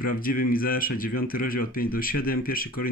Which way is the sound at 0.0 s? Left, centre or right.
Left.